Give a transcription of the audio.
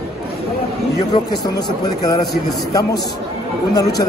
Y yo creo que esto no se puede quedar así. Necesitamos una lucha.